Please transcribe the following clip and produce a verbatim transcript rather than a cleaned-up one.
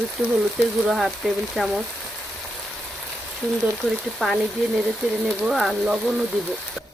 একটু হলুদের গুঁড়ো হাফ টেবিল চামচ। সুন্দর করে একটু পানি দিয়ে নেড়ে চেড়ে নেব আর লবণও দিব।